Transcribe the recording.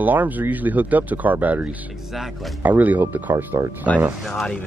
Alarms are usually hooked up to car batteries. Exactly. I really hope the car starts. I did not even